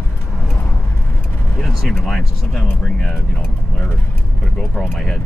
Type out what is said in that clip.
He doesn't seem to mind, so sometimes I'll bring, you know, whatever, put a GoPro on my head.